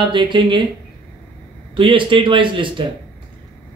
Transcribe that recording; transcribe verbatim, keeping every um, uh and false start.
आप देखेंगे तो ये state wise list है।